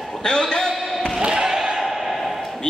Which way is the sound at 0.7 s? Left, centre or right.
Centre.